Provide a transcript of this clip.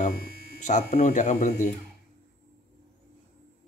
Saat penuh dia akan berhenti.